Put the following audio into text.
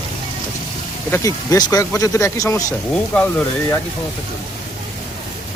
আচ্ছা, এটা কি বেশ কয়েক বছর ধরে একই সমস্যা? বহুকাল ধরে এই একই সমস্যা চলছে।